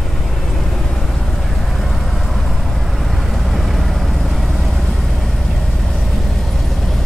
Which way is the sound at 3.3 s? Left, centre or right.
Centre.